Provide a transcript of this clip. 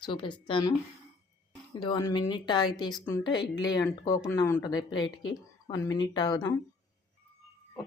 చూపిస్తాను. ఇది 1 మినిట్ ఆగి తీసుకుంటే ఇడ్లీ అంటుకోకుండా ఉంటుంది ప్లేట్కి. 1 మినిట్ ఆగుదాం.